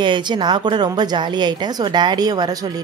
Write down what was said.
ஆயிடுச்சு. நான் கூட ரொம்ப ஜாலி ஆகிட்டேன். ஸோ டேடியை வர சொல்லி.